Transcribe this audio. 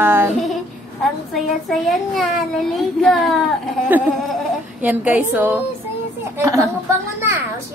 Ang saya-saya niya, laligo. Yan guys, oh. Saya-saya. Kay bango-bango na.